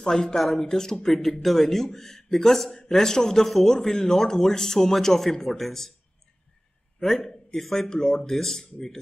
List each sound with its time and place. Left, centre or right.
0.0 s a man's voice: centre
0.4 s speech: centre
0.7 s a man's voice: centre
0.9 s a man's voice: centre
7.5 s speech: centre
7.9 s speech: centre
8.3 s a man's voice: centre